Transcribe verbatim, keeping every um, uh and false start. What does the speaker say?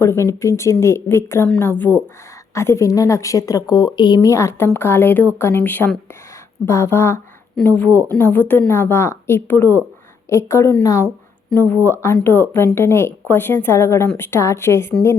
ఇప్పుడు వినిపించింది విక్రమ్ నవ్వు. అది విన్న నక్షత్రకు ఏమీ అర్థం కాలేదు ఒక్క నిమిషం. బావా, నువ్వు నవ్వుతున్నావా? ఇప్పుడు ఎక్కడున్నావు నువ్వు అంటూ వెంటనే క్వశ్చన్స్ అడగడం స్టార్ట్ చేసింది.